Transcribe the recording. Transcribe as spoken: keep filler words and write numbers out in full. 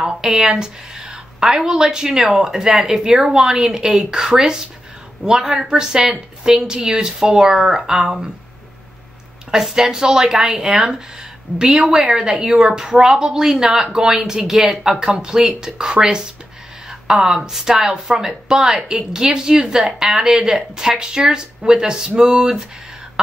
And I will let you know that if you're wanting a crisp one hundred percent thing to use for um, a stencil like I am, be aware that you are probably not going to get a complete crisp um, style from it, but it gives you the added textures with a smooth